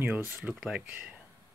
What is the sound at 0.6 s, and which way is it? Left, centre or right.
Speech, centre.